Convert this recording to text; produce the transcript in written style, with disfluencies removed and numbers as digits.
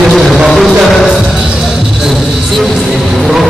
Попытка.